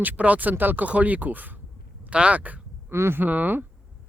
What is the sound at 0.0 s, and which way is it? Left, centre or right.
Speech, right.